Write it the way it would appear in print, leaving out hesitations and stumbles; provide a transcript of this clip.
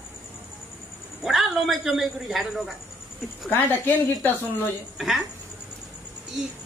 ବଡ଼ା ଲମେଇ ଚମେଇ କରି ଝାଡ଼ଲ ଗା। କାଏଁଟା, କେନ୍ ଗୀତଟା ଶୁନଲ ଯେ? ହେଁ? ଇ।